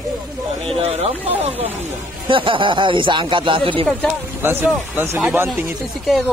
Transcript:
Bisa angkat langsung dibanting itu.